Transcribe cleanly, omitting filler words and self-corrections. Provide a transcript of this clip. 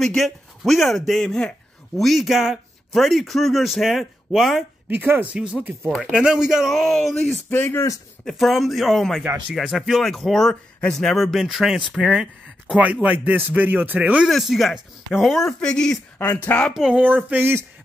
We got a damn hat. We got Freddy Krueger's hat. Why? Because he was looking for it. And then we got all these figures from the, oh my gosh, you guys. I feel like horror has never been transparent quite like this video today. Look at this, you guys. Horror figgies on top of horror figgies.